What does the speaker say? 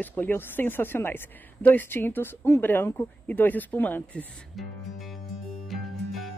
Escolheu sensacionais. Dois tintos, um branco e dois espumantes.